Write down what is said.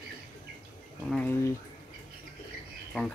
Con này còn.